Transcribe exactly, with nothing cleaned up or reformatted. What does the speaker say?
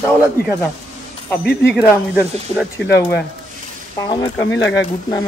वाला दिखा था, अभी दिख रहा हम इधर से पूरा छिला हुआ है। पाँव में कमी लगा है, घुटना में।